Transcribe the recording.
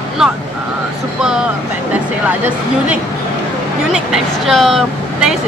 Not super fantastic lah, just unique texture. Taste.